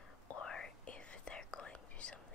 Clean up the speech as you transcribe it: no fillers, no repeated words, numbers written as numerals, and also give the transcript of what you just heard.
or if they're going through something.